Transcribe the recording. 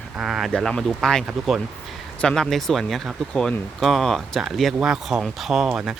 เดี๋ยวเรามาดูป้ายครับทุกคน สำหรับในส่วนนี้ครับทุกคนก็จะเรียกว่าคลองท่อนะ